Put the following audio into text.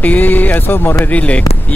Tso Moriri lake.